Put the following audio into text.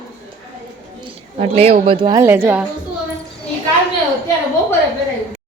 એટલે એવું બધું હાલે જો આ. ઈ કાલ મેં અત્યારે બપોરે પહેરાવ્યું.